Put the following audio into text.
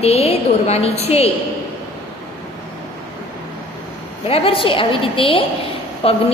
દોરવાની છે, બરાબર છે? આવી રીતે પગની.